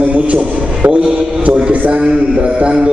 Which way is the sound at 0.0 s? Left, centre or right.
Right.